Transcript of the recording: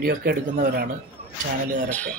Video ഒക്കെ എടുക്കുന്നവരാണ് ചാനലുകാരൊക്കെ.